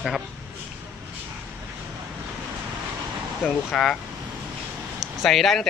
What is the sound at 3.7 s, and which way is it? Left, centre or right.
Speech, centre.